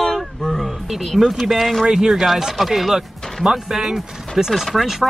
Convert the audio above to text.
Mukbang right here, guys. Okay, look, mukbang. This has French fries.